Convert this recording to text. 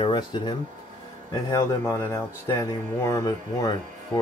Arrested him and held him on an outstanding warrant for